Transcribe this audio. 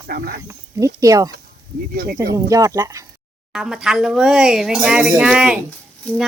3 ไร่ นิดเดียว นิดเดียว เดี๋ยวจะถึงยอดละตามมาทันแล้วเว้ยเป็นไงเป็นไงเป็นไง